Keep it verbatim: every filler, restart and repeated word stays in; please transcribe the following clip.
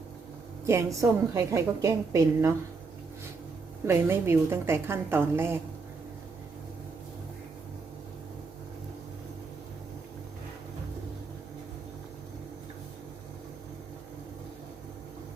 แกงส้มใครๆก็แกงเป็นเนาะ เลยไม่วิวตั้งแต่ขั้นตอนแรก